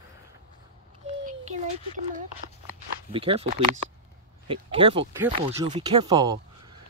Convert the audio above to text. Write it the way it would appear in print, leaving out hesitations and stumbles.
Can I pick him up? Be careful, please. Hey, careful, careful, Jovi, careful.